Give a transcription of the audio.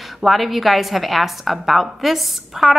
A lot of you guys have asked about this product.